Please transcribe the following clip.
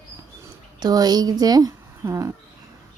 তো এই যে।